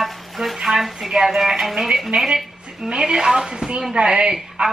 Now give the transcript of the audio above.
Good times together and made it out to seem that I